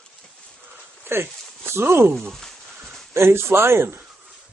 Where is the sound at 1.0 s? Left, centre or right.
Right.